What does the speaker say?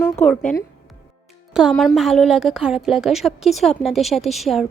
করবেন। তো আমার ভালো লাগা খারাপ লাগা সব কিছু আপনাদের সাথে শেয়ার।